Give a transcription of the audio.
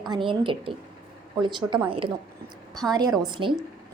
അനിയൻ കെട്ടി ഒളിച്ചോട്ടമായിരുന്നു. ഭാര്യ റോസ്ലി.